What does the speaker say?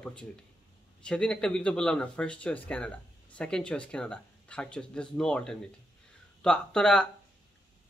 Opportunity. সেদিন একটা video বললাম না, first choice Canada, second choice Canada, third choice, there no alternative. তো আপনারা